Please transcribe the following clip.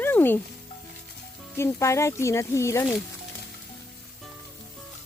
งนี่ กินไปได้กี่นาทีแล้วนี่